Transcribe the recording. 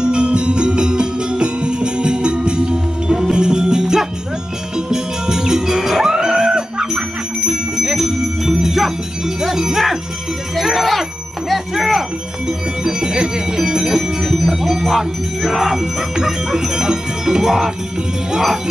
(no speech)